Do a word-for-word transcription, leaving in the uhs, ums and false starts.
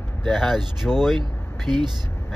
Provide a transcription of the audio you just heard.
That has joy, peace,